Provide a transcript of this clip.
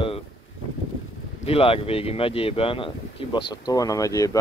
Világvégi megyében, kibaszott Tolna megyében.